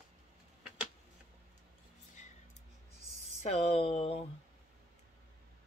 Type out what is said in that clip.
So.